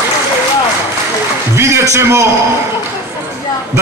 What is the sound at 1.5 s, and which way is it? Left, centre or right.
Speech, right.